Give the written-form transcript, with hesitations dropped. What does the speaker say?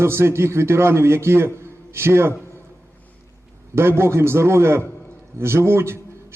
За все тих ветеранів, які ще, дай Бог їм здоров'я, живуть.